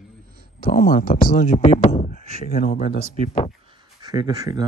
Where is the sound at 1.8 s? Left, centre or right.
Centre.